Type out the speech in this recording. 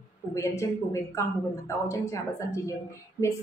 ពោះវៀនអញ្ចឹង ពោះវៀនកង់ ពោះវៀនម៉ូតូអញ្ចឹងចា។ បើសិនជាយើងមាន